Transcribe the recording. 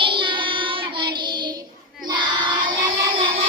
బడి. లా.